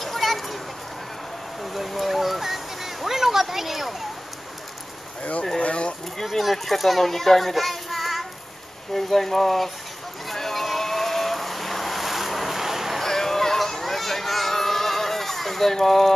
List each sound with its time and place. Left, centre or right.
0.0 s children playing: centre
1.6 s a sound: centre
5.6 s speech: left
6.2 s a child's voice: centre
10.2 s vehicle: centre
13.0 s a sound: centre